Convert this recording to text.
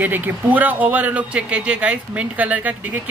ये देखिए पूरा overall look check कीजिए guys, mint colour का। देखिए।